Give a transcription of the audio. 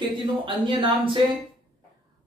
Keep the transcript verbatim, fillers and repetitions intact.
ખેતીનું અન્ય નામ છે.